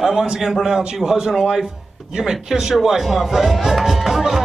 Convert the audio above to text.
I once again pronounce you husband and wife. You may kiss your wife, my friend. Everybody.